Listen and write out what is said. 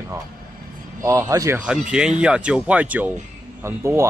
啊，哦，而且很便宜啊，9块9，很多啊。